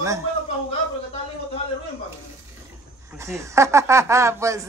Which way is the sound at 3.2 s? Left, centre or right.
Centre.